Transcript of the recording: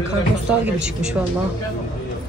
Kartpostal gibi çıkmış vallahi.